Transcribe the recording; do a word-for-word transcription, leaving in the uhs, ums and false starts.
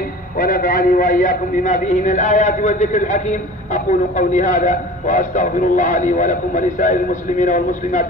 ونفعني وإياكم بما فيه من الآيات والذكر الحكيم. أقول قولي هذا وأستغفر الله لي ولكم ولسائر المسلمين والمسلمات.